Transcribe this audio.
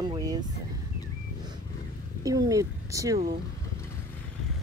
Framboesa. E o mirtilo.